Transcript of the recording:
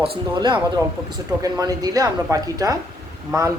পছন্দ হলে আমাদের অল্প কিছু টোকেন মানি দিলে আমরা বাকিটা মাল।